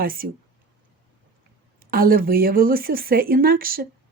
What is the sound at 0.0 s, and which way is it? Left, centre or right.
Speech, right.